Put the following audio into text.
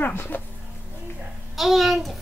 And.